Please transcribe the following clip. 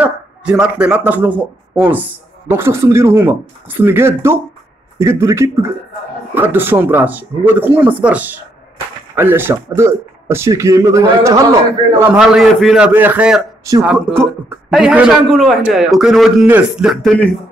جينا مع 12 ونص. donc شنو خصهم يديروا هما؟ خصهم يقادوا l'équipe، يقادوا الشومبرات. هو داك خونا ما صبرش على العشاء. هذا الشيء كيما بغينا يتهلا، راه مهليين فينا بخير. شوف اي حاجة نقولوها حنايا. وكانوا هاد الناس اللي خدامين.